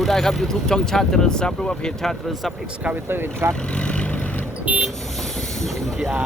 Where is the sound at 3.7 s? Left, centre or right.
Left.